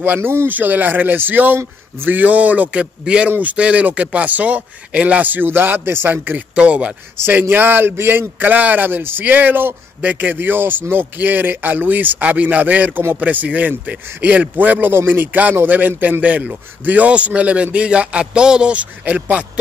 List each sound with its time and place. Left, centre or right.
0.0 s speech: right
0.5 s a man's voice: right
6.5 s a man's voice: right
7.2 s a man's voice: right